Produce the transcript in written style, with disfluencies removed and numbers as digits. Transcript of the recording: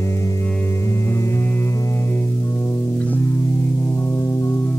(no speech)